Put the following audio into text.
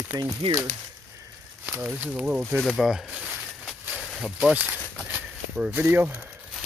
Thing here. So this is a little bit of a bust for a video.